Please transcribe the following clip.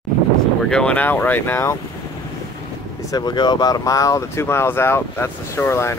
So we're going out right now. He said we'll go about a mile to 2 miles out. That's the shoreline.